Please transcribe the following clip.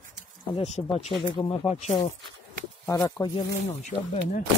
Adesso faccio vedere come faccio a raccogliere le noci, va bene?